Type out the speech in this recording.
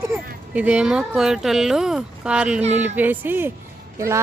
ఇదేమో కోయటోళ్ళు కార్లు నిలిపేసి ఇలా.